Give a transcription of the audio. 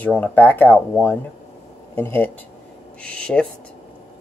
You're going to back out one and hit Shift.